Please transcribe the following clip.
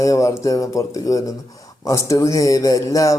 വാർത്തയാണ് പുറത്തേക്ക് വരുന്നത്. മസ്റ്ററിങ് ചെയ്ത എല്ലാ.